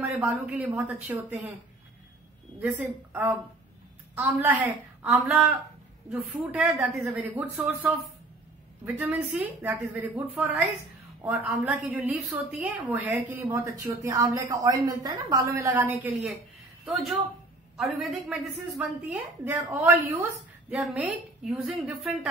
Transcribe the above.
हमारे बालों के लिए बहुत अच्छे होते हैं। जैसे आंवला है, आंवला जो फ्रूट है that is a very good source of vitamin C, that is very good for eyes. और आंवला की जो लीव्स होती हैं वो हेयर के लिए बहुत अच्छी होती है। आंवले का ऑयल मिलता है ना बालों में लगाने के लिए। तो जो आयुर्वेदिक मेडिसिन बनती हैं they are all use, they are made using different।